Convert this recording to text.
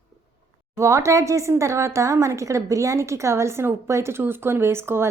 Water add చేసిన తర్వాత మనకి ఇక్కడ బిర్యానీకి కావాల్సిన ఉప్పు అయితే చూసుకొని వేసుకోవాలి.